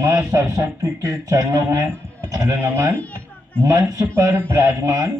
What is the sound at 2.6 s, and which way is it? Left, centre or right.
Speech, right.